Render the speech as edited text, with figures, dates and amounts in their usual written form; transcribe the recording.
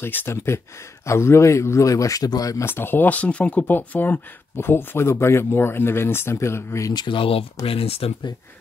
Like Stimpy. I really, really wish they brought out Mr. Horse in Funko Pop form, but hopefully they'll bring it more in the Ren and Stimpy range, because I love Ren and Stimpy.